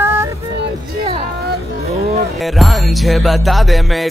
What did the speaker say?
रांझे बता दे मैं।